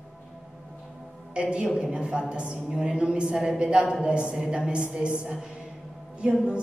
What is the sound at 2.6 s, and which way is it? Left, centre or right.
A woman's voice, centre.